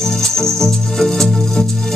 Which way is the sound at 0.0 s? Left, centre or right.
Centre.